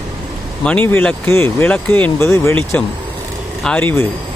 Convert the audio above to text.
மணி விளக்கு, விளக்கு என்பது வெளிச்சம், அறிவு.